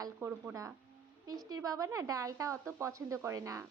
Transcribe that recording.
ডাল করবো না। মিষ্টির বাবা না ডালটা অত পছন্দ করে না।